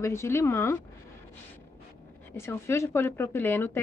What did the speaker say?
Verde limão. Esse é um fio de polipropileno.